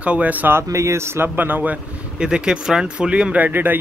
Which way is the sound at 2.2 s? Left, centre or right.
Centre.